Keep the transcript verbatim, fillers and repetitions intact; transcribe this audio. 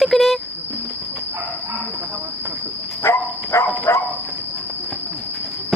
てくれ。